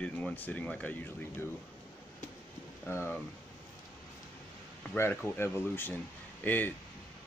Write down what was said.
It in one sitting like I usually do. Radical Evolution. It.